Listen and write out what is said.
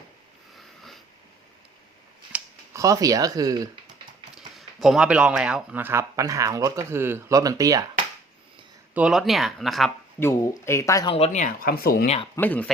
ข้อเสียก็คือ ผมเอาไปลองแล้วนะครับ ปัญหาของรถก็คือรถมันเตี้ย ตัวรถเนี่ยนะครับ อยู่ใต้ท้องรถเนี่ยความสูงเนี่ยไม่ถึงเซ